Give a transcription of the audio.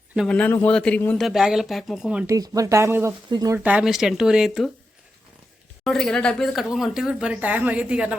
ನಮ್ಮ ಅಣ್ಣನೂ ಹೋದ ತಿರುಗಿ ಮುಂದೆ ಬ್ಯಾಗ್ ಎಲ್ಲ ಪ್ಯಾಕ್ ಮಾಡ್ಕೊಂಡು ಹೊಂಟಿವಿ. ಬರೀ ಟೈಮ್ ಈಗ ನೋಡಿ, ಟೈಮ್ ಎಷ್ಟು? 8:30 ಆಯಿತು ನೋಡ್ರಿ. ಎಲ್ಲ ಡಬ್ಬಿದು ಕಟ್ಕೊಂಡು ಹೊಂಟಿವಿ. ಬರೀ ಟೈಮ್ ಆಗೈತಿ ಈಗ. ನಮ್ಮ.